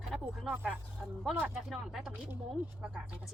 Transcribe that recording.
คันเอาปลูกข้างนอกกะบ่รอดจ้ะพี่น้องแต่ต้องมีอุโมงค์แล้วก็ไก่กะสิ